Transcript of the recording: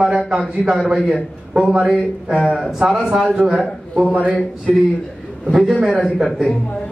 हमारा कागजी कार्रवाई है वो हमारे सारा साल जो है वो हमारे श्री विजय मेहरा जी करते हैं।